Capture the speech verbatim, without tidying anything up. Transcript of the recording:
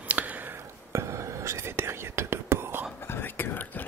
Euh, j'ai fait des rillettes de porc avec euh, de